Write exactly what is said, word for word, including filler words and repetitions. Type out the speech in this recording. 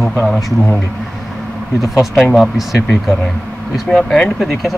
होकर आना शुरू होंगे। ये तो फर्स्ट टाइम आप इससे पे कर रहे हैं। तो इसमें आप एंड पे देखें।